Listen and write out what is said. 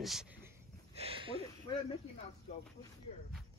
Where did Mickey Mouse go? Who's here?